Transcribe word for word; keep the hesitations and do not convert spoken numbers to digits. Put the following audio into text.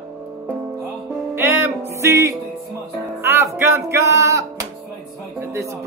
M C Afghanka. En deze.